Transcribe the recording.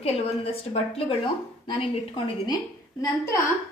ಕೆಲವೊಂದಷ್ಟು ಬಟ್ಲುಗಳು ನಾನಿಲ್ಲಿ ಇಟ್ಕೊಂಡಿದ್ದೀನಿ. ನಂತರ.